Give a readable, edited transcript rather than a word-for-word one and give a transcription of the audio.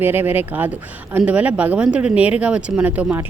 వేరే వేరే కాదు. అందువల్ల భగవంతుడు నేరుగా వచ్చి మనతో మాట్లాడు.